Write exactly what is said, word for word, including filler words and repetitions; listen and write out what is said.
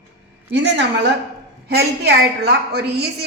ഇന്ന് നമ്മൾ ഹെൽത്തി ആയിട്ടുള്ള ഒരു ഈസി.